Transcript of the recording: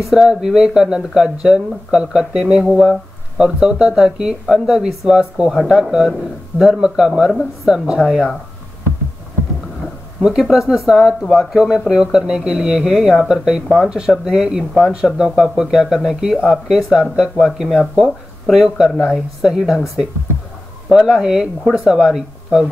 तीसरा, विवेकानंद का जन्म कलकत्ते में हुआ। और चौथा था कि अंधविश्वास को हटाकर धर्म का मर्म समझाया। मुख्य प्रश्न 7 वाक्यों में प्रयोग करने के लिए है। यहाँ पर कई 5 शब्द है। इन 5 शब्दों को आपको क्या करना है कि आपके सार्थक वाक्य में आपको प्रयोग करना है सही ढंग से। पहला है घुड़सवारी, और।